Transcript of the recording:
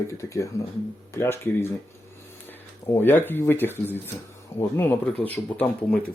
Таке, пляшки різні. О, як її витягти звідси? От, ну, наприклад, щоб там помити.